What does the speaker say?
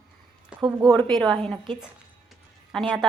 खूप गोड पेरू आहे नक्कीच. आणि आता.